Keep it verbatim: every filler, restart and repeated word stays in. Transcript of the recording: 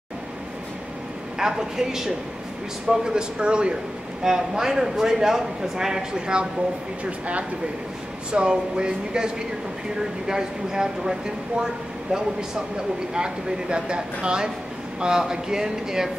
Application, we spoke of this earlier. Uh, mine are grayed out because I actually have both features activated. So when you guys get your computer, you guys do have direct import. That will be something that will be activated at that time. Uh, again, if